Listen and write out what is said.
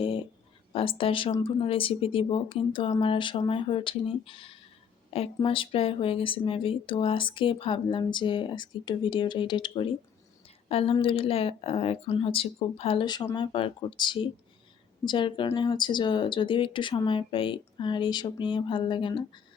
পাস্তার সম্পূর্ণ রেসিপি দিব, কিন্তু আমার আর সময় হয়ে ওঠেনি। এক মাস প্রায় হয়ে গেছে মেবি। তো আজকে ভাবলাম যে আজকে একটু ভিডিওটা এডিট করি। আলহামদুলিল্লাহ এখন হচ্ছে খুব ভালো সময় পার করছি, যার কারণে হচ্ছে যদিও একটু সময় পাই আর এইসব নিয়ে ভাল লাগে না।